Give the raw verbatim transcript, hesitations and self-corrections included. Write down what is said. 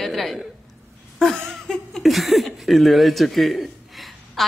Otra vez. Y le hubiera dicho que.